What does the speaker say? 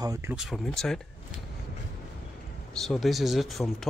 How it looks from inside. So this is it from top.